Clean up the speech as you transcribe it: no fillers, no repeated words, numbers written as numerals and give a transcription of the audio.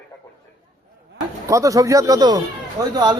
কত সবজি হাত কত? ওই তো আলু।